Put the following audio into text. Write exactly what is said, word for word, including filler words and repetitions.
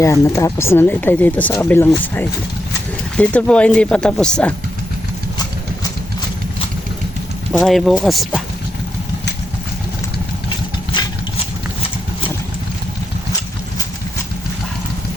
Yan, natapos na na itay dito sa kabilang side. Dito po ay hindi pa tapos ah. Baka bukas pa.